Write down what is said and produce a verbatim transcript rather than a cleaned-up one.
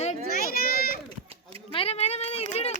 మైరా, మైరా, మైరా, ఇది చూడు.